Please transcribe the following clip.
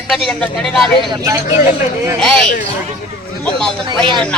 என்பது எங்கள் நெடுநாள். ஏய், அம்மா, உன் பையன் என்ன?